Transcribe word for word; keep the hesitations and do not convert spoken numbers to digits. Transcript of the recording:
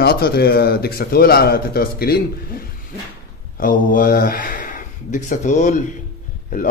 قطرة ديكساترول على تتراسكلين أو ديكساترول.